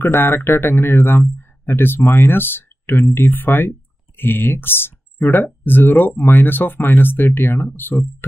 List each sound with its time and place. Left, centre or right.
0.0 s speech: left